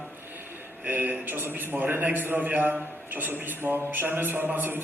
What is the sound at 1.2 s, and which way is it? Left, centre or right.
A man's voice, right.